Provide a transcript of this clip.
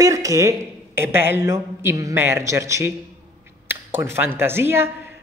Perché è bello immergerci con fantasia.